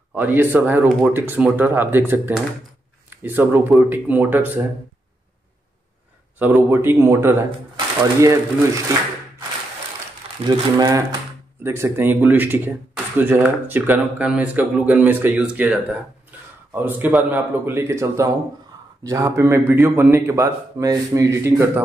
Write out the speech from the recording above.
और ये सब है रोबोटिक्स मोटर, आप देख सकते हैं ये सब रोबोटिक मोटर्स हैं, सब रोबोटिक मोटर है। और ये है ग्लू स्टिक, जो कि मैं देख सकते हैं ये ग्लू स्टिक है, इसको जो है चिपकाने उपकाने में, इसका ग्लू गन में इसका यूज़ किया जाता है। और उसके बाद मैं आप लोग को लेके चलता हूँ जहाँ पे मैं वीडियो बनने के बाद मैं इसमें एडिटिंग करता हूँ।